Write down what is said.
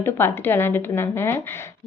மட்டும் பார்த்துட்டு விளாண்டுட்டு இருந்தாங்க.